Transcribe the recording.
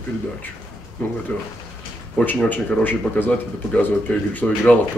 Передачу. Ну, это очень-очень хороший показатель, это показывает, что играла.